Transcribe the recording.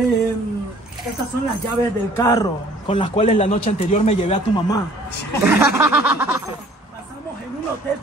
Estas son las llaves del carro con las cuales la noche anterior me llevé a tu mamá. Pasamos en un hotel.